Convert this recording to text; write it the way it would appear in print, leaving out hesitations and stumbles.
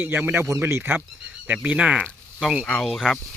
ยังไม่ได้เอาผลผลิตครับ แต่ปีหน้าต้องเอาครับ